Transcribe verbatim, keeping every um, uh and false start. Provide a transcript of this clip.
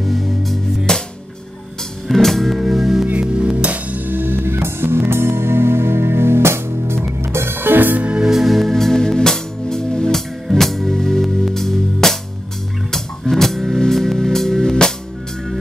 C, E.